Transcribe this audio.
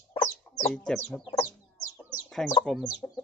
ตีเจ็บครับ แข้งกลม